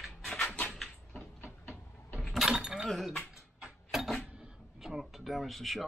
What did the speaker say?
Try not to damage the shark.